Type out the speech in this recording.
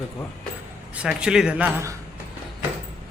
So actually ಇದೆಲ್ಲ.